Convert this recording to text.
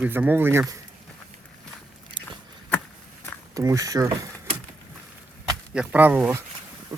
Замовлення, тому що, як правило,